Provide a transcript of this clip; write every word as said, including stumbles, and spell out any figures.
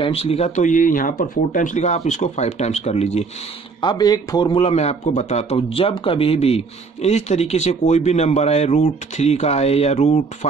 Times लिखा, तो ये यहाँ पर फोर टाइम्स लिखा, आप इसको फाइव टाइम्स कर लीजिए। अब एक फॉर्मूला मैं आपको बताता हूँ, जब कभी भी इस तरीके से कोई भी नंबर आए, रूट थ्री का आए या रूट।